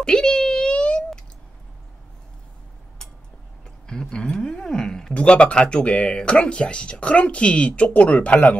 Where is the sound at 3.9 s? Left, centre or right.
Centre.